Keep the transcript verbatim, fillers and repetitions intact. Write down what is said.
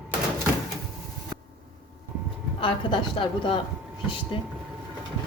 Arkadaşlar bu da pişti.